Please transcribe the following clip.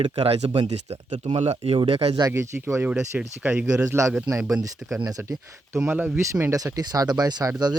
करायचं बंदिस्त. तर तुम्हाला एवढ्या काही जागेची किंवा एवढ्या शेडची काही गरज लागत नाही बंदिस्त करण्यासाठी. तुम्हाला 20 मेंढ्यासाठी 60 बाय 60चा.